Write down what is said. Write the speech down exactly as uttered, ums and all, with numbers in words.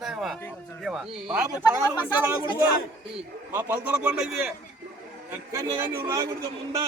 బాబు ప్రాణం ఉంటే రాకూడదు. మా పల్తల కొండ ఇది. ఎక్కడనే కానీ నువ్వు రాకూడదు ముందా.